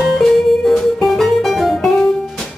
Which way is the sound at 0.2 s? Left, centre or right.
Centre.